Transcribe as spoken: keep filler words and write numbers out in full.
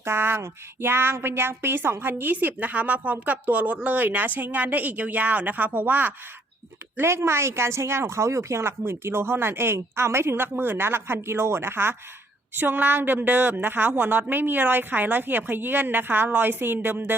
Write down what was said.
กลาง ยางเป็นยางปี สองพันยี่สิบ นะคะ มาพร้อมกับตัวรถเลยนะ ใช้งานได้อีกยาวๆนะคะ เพราะว่า เลขไมล์การใช้งานของเขาอยู่เพียงหลักหมื่นกิโลเท่านั้นเองอ้าวไม่ถึงหลักหมื่นนะ หลักพันกิโลนะคะ ช่วงล่างเดิมๆนะคะ หัวน็อตไม่มีรอยไขรอยขยับเขยื้อนนะคะ รอยซีลเดิมๆ